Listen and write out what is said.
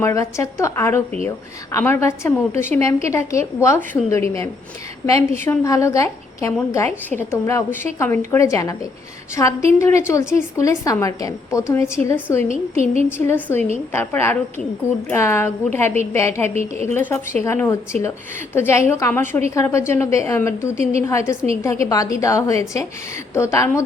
আমার বাচ্চার তো আরও প্রিয়। আমার বাচ্চা মৌটুসী ম্যামকে ডাকে ওয়াও সুন্দরী ম্যাম। ম্যাম ভীষণ ভালো গায়, কেমন গায় সেটা তোমরা অবশ্যই কমেন্ট করে জানাবে। 7 দিন ধরে চলছে স্কুলের সামার ক্যাম্প। প্রথমে ছিল সুইমিং, 3 দিন ছিল সুইমিং, তারপর আরও good habit bad habit এগুলো সব শেখানো হচ্ছিল। তো যাই হোক, আমার শরীর খারাপের জন্য 2-3 দিন হয়তো স্নিগ্ধাকে বাদই দেওয়া হয়েছে। তো তার মধ্যে।